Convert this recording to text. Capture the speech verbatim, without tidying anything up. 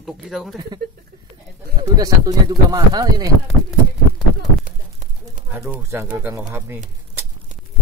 Tuh kita teh. Itu udah satunya juga mahal ini. Aduh, cangkel Kang Wahab nih.